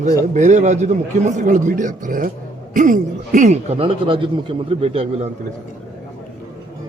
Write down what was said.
ಅಂದರೆ ಬೇರೆ ರಾಜ್ಯದ ಮುಖ್ಯಮಂತ್ರಿಗಳು ಭೇಟಿ ಆಗ್ತಾರೆ, ಕರ್ನಾಟಕ ರಾಜ್ಯದ ಮುಖ್ಯಮಂತ್ರಿ ಭೇಟಿ ಆಗಲಿಲ್ಲ ಅಂತೇಳಿ ಸರ್.